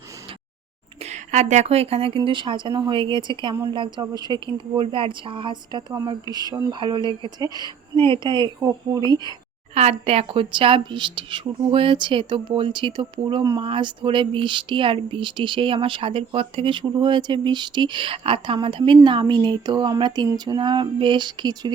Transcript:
আর দেখো এখানে কিন্তু সাজানো হয়ে গিয়েছে, কেমন লাগছে অবশ্যই কিন্তু বলবে। আর জাহাজটা তো আমার ভীষণ ভালো লেগেছে, মানে এটা ওপরই। আর দেখো যা বৃষ্টি শুরু হয়েছে, তো বলছি তো পুরো মাস ধরে বৃষ্টি আর বৃষ্টি, সেই আমার স্বাদের পর থেকে শুরু হয়েছে বৃষ্টি, আর থামাথামির নামই নেই। তো আমরা তিনজনা বেশ খিচুড়ি।